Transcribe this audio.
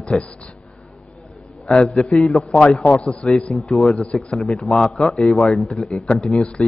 Test. As the field of 5 horses racing towards the 600-meter marker, AY continuously.